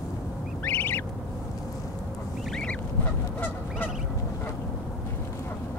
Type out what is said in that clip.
(no speech)